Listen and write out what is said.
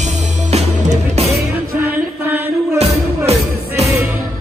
Every day I'm trying to find a word to say.